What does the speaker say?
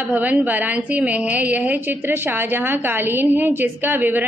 भवन वाराणसी में है। यह चित्र शाहजहां कालीन है, जिसका विवरण।